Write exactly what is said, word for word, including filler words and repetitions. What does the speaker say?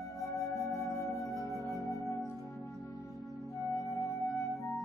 (no speech)